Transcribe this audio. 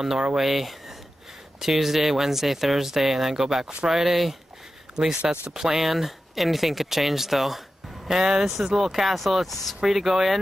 Norway Tuesday, Wednesday, Thursday, and then go back Friday. At least that's the plan. Anything could change though. Yeah, this is a little castle. It's free to go in.